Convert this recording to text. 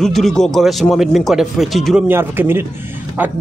Rodrygo Goes moom it mi ngi ko def ci 70 minutes ak.